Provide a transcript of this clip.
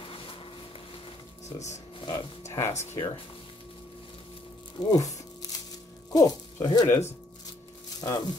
This is a task here. Oof. Cool. So here it is.